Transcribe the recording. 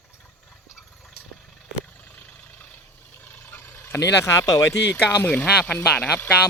คันนี้ราคาเปิดไว้ที่ 95,000 บาทนะครับ